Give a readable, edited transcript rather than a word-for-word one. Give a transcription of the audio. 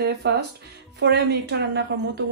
First, পরে আমি একটা রান্না করমু। তো।